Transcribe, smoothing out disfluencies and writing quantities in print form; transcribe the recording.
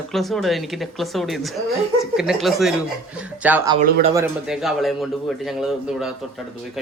Necklace കൂടെ എനിക്ക് necklace കൂടെ ചിക്കൻ നെക്ലസ് തരൂ. അവളിവിടെ വരുമ്പോഴത്തേക്ക് അവളെയും കൊണ്ട് പോയിട്ട് ഞങ്ങൾ ഇവിടെ തൊട്ടടുത്ത് പോയി.